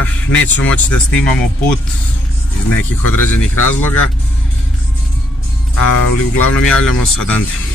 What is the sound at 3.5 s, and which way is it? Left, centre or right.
Speech, left.